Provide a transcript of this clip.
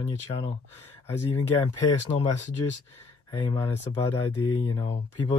On your channel. I was even getting personal messages. Hey man, it's a bad idea, you know. People